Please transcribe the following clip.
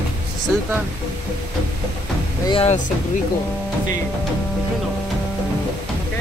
60. Ella es rico. Sí. Uno.